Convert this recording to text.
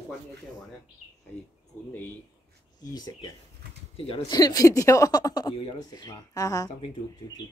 軍咧，即係話咧係管理衣食嘅，即係有得食， Video. 要有得食嘛。 Something to.